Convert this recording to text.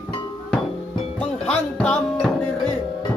Menghantam diri.